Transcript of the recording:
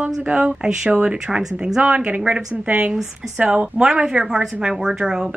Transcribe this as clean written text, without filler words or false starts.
Ago, I showed trying some things on, getting rid of some things. So one of my favorite parts of my wardrobe